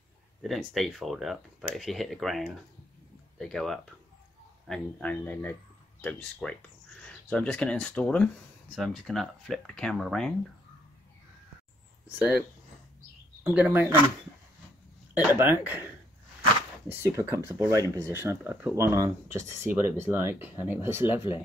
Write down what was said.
They don't stay folded up, but if you hit the ground, they go up and then they don't scrape. So I'm just going to install them. So I'm just going to flip the camera around. So I'm going to mount them at the back. It's super comfortable riding position. I put one on just to see what it was like, and it was lovely.